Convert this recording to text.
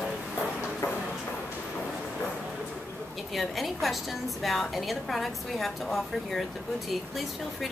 If you have any questions about any of the products we have to offer here at the boutique, please feel free